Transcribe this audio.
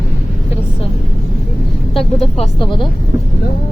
Краса. Так буде Фастова, да? Да.